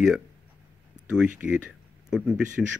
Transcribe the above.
Hier durchgeht und ein bisschen